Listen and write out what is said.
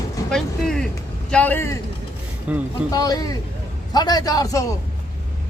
35, 40, 45, 450.